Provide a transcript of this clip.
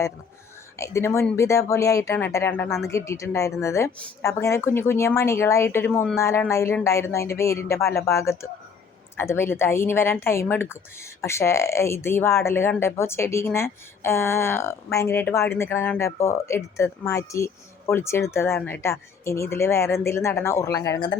ഇതിന് മുൻപ് ഇതേപോലെ ആയിട്ടാണ് കേട്ടോ രണ്ടെണ്ണം അന്ന് കിട്ടിയിട്ടുണ്ടായിരുന്നത്. അപ്പോൾ ഇങ്ങനെ കുഞ്ഞു കുഞ്ഞു മണികളായിട്ടൊരു മൂന്നാലെണ്ണം അതിലുണ്ടായിരുന്നു അതിന്റെ വേരിന്റെ പല ഭാഗത്തും. അത് വലുതായി ഇനി വരാൻ ടൈം എടുക്കും. പക്ഷേ ഇത് ഈ വാടൽ കണ്ടപ്പോൾ ചെടി ഇങ്ങനെ ഭയങ്കരമായിട്ട് വാടി നിൽക്കണ കണ്ടപ്പോൾ എടുത്ത് മാറ്റി പൊളിച്ചെടുത്തതാണ് കേട്ടോ. ഇനി ഇതിൽ വേറെ എന്തെങ്കിലും നടണ ഉരുളൻകിഴങ്ങ്.